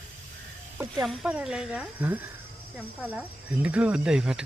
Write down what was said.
తెంపాలా లేదా? తెంపాలా? ఎందుకు వద్దు, అవి పెట్టు.